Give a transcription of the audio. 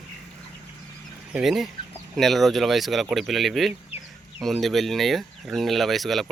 ఇవి నెల రోజుల వయసు గల కోడి పిల్లలు. ఇవి ముందు వెళ్ళినాయి 2 నెలల వయసు గల.